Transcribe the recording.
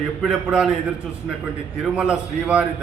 ఎప్పుడెప్పుడా అని ఎదురు చూస్తున్నటువంటి తిరుమల శ్రీవారి.